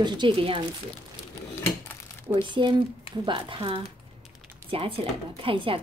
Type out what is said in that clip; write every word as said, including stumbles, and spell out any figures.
就是这个样子。我先不把它夹起来吧，看一下。